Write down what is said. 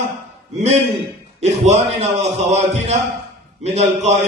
من إخواننا وأخواتنا من القائمين.